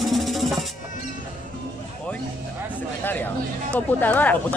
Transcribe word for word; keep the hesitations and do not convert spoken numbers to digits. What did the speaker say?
Hoy, secretaria. Computadora.